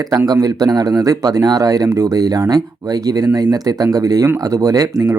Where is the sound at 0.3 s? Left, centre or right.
Right.